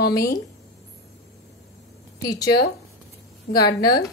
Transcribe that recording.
Mommy, teacher, gardener.